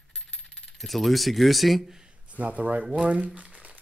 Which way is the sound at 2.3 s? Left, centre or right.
Right.